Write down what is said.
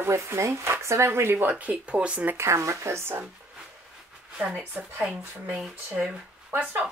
With me, because I don't really want to keep pausing the camera, because then it's a pain for me to, well, it's not.